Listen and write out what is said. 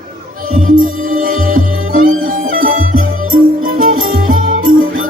(no speech)